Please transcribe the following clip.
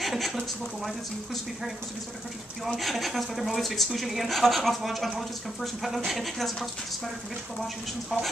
And political lines inclusively pairing inclusivity of approaches beyond and by their modes of exclusion and ontologists come first from Putnam and 2004 this matter conventional logicians call.